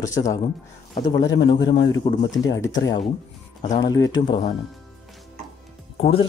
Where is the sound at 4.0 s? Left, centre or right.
Centre.